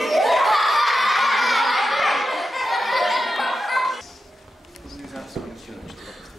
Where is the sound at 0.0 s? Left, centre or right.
Centre.